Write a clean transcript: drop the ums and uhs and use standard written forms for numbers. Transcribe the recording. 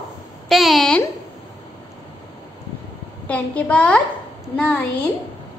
10, 10 के बाद 9।